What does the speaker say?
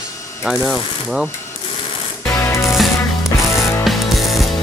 I know. Well.